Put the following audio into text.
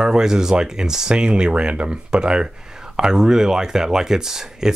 Driveways is like insanely random, but I really like that. Like it's